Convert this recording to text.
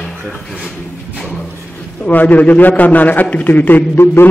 Xeex feebar bi coronavirus. Waaw, jërëjëf. Yaakaar naa ne activité bi tey.